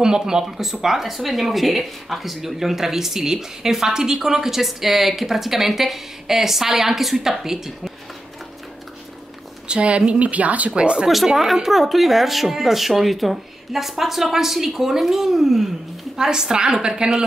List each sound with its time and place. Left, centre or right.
0.0 s speech: centre
9.7 s a woman's voice: right
10.8 s speech: right
11.5 s speech: centre